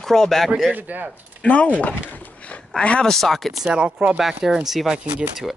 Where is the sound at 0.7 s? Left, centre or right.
Right.